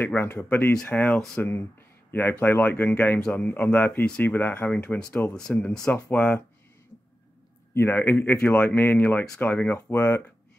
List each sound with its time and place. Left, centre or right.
0.0 s speech: left
2.0 s a sound: left
2.4 s speech: left
4.0 s speech: centre
7.7 s speech: left